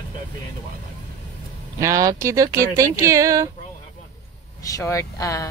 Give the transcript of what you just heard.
Feeding the wildlife. Okie dokie, thank you. No problem. Have fun. Short.